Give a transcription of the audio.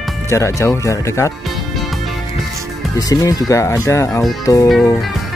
Jarak jauh, jarak dekat. Di sini juga ada auto.